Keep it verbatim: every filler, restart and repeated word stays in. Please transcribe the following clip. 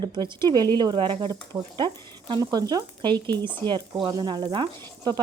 அடுப்பு வச்சுட்டு வெளியில் ஒரு விறகு அடுப்பு போட்டுட்டா நம்ம கொஞ்சம் கைக்கு ஈஸியாக இருக்கும். அதனால தான் இப்போ.